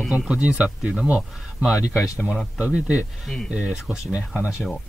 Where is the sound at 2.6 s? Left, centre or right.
Right.